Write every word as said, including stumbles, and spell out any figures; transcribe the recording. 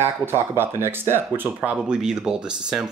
Back, we'll talk about the next step, which will probably be the bolt disassembly.